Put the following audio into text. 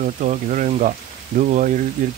또 기다리는가? 누구와.